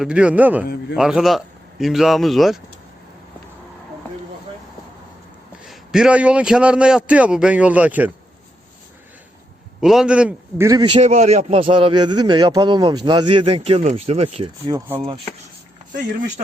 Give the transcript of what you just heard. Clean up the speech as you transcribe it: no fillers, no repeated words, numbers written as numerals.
Biliyorsun değil mi? He, biliyorum. Arkada imzamız var. Bir ay yolun kenarına yattı ya bu ben yoldayken. Ulan dedim biri bir şey bari yapmasa arabaya dedim ya, yapan olmamış. Nazi'ye denk gelmemiş demek ki. Yok Allah şükür. De 23.